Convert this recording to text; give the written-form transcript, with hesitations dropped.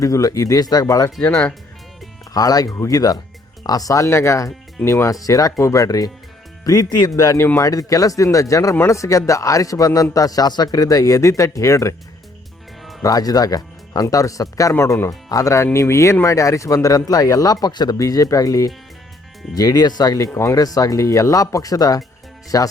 ಉಳಿದಿಲ್ಲ. ಈ ದೇಶದಾಗ ಭಾಳಷ್ಟು ಜನ ಹಾಳಾಗಿ ಹೋಗಿದ್ದಾರೆ. ಆ ಸಾಲಿನಾಗ ನೀವು ಸೇರಾಕೆ ಹೋಗ್ಬೇಡ್ರಿ. ಪ್ರೀತಿಯಿಂದ ನೀವು ಮಾಡಿದ ಕೆಲಸದಿಂದ ಜನರ ಮನಸ್ಸು ಗೆದ್ದ ಆರಿಸಿ ಬಂದಂಥ ಶಾಸಕರಿಂದ ಎದೆ ತಟ್ಟಿ ಹೇಳ್ರಿ ರಾಜ್ಯದಾಗ, ಅಂಥವ್ರಿಗೆ ಸತ್ಕಾರ ಮಾಡೋಣ. ಆದ್ರೆ ನೀವು ಏನು ಮಾಡಿ ಆರಿಸಿ ಬಂದ್ರೆ ಅಂತಲ ಎಲ್ಲ ಪಕ್ಷದ, BJP ಆಗಲಿ, JDS ಆಗಲಿ, ಕಾಂಗ್ರೆಸ್ ಆಗಲಿ, ಎಲ್ಲ ಪಕ್ಷದ.